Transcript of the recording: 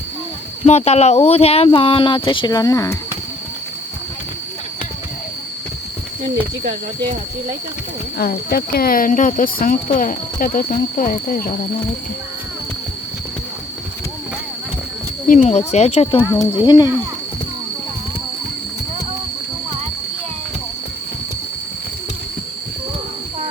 Hmo tas los ub thiab hmo no twb tsis los nag. Coj kiag nrog Tub Xeeb tuaj, coj Tub Xeeb tuaj, tuaj zov los no. Yeej mus kom txiav tsawg tus hmuv ntxiv ne.